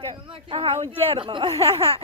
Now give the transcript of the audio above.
Ajá, un yerno.